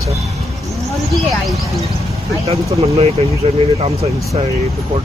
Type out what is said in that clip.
मुलगी आहे आईची. त्यांचं म्हणणं आहे का ही जमिनीत आमचा हिस्सा आहे, ते कोर्ट.